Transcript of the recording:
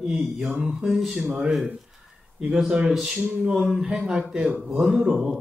이 영혼심을 이것을 신원행할 때 원으로